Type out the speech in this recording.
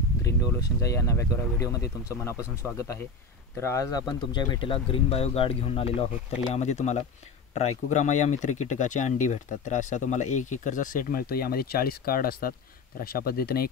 Green रेव्होल्युशनच्या या नव्या कोऱ्या व्हिडिओमध्ये तुमचं मनापासून स्वागत आहे. तर आज आपण तुमच्या भेटीला green bio guard घेऊन आलेलो आहोत. तर यामध्ये तुम्हाला ट्रायकोग्रामा या मित्र कीटकाची अंडी भेटतात. तर असा तुम्हाला 1 एकरचा सेट मिळतो, यामध्ये 40 कार्ड असतात. तर अशा पद्धतीने एक